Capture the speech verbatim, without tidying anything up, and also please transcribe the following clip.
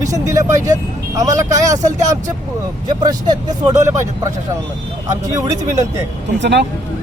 Permission दिले पाहिजेत. आम्हाला काय असेल ते आमचे जे प्रश्न आहेत ते सोडवले पाहिजेत प्रशासनानं. आमची एवढीच विनंती आहे. तुमचं नाव?